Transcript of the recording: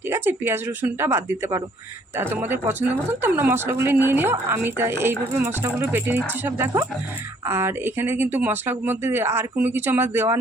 ঠিক আছে? পেঁয়াজ রসুনটা বাদ দিতে পারো। তা তোমাদের পছন্দ মতন তোমরা মশলাগুলো নিয়ে নিও। আমি তাই এইভাবে মশলাগুলো বেটে নিচ্ছি সব, দেখো। আর এখানে কিন্তু মশলার মধ্যে আর কোনো কিছু আমার দেওয়া।